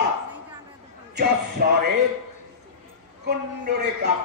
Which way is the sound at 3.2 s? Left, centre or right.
Right.